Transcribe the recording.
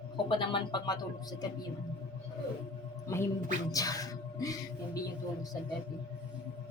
Ako pa naman pag matulog sa gabi, mahimbing siya. Mahimbing yung tulog sa gabi.